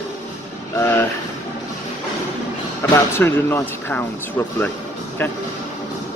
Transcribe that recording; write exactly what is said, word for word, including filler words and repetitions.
Uh, about two hundred and ninety pounds roughly, okay?